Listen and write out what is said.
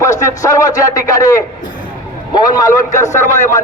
उपस्थित सर्वच या ठिकाणी मोहन मालवणकर सर्व.